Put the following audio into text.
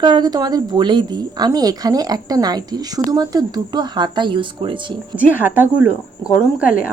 করার আগে তোমাদের বলেই দিই, আমি এখানে একটা নাইটির শুধুমাত্র দুটো হাতা ইউজ করেছি, যে হাতাগুলো গরমকালে।